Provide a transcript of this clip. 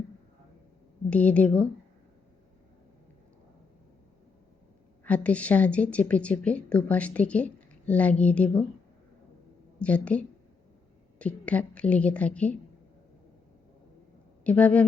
দিয়ে দেব। হাতের সাহায্যে চেপে চেপে দুপাশ থেকে লাগিয়ে দেব যাতে ঠিকঠাক লেগে থাকে। এভাবে আমি।